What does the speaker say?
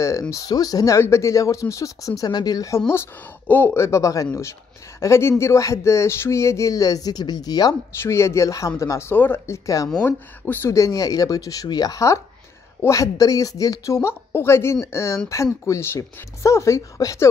مسوس. هنا علبة ديال ياغورت مسوس قسمتها ما بين الحمص وبابا غنوج. غادي ندير واحد شوية ديال الزيت البلدية، شوية ديال الحامض معصور، الكمون والسودانيه الا بغيتو شوية حار، واحد الضريس ديال الثومه، وغادي نطحن كلشي صافي. وحتى.